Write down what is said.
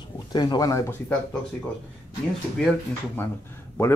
Ustedes no van a depositar tóxicos ni en su piel ni en sus manos. Volvemos.